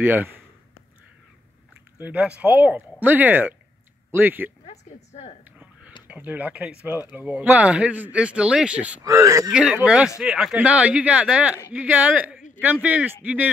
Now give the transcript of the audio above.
Yeah. Dude, that's horrible. Look at it. Lick it. That's good stuff. Oh, dude, I can't smell it no more. Wow, it's delicious. Get it, bro. No, you got that. You got it. Come finish. You need.